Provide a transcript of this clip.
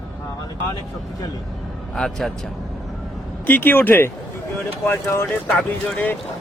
অনেক অনেক শক্তিশালী। আচ্ছা আচ্ছা, কি কি ওঠে? কি ওঠে? পয়সা ওঠে, তাবিজ ওঠে।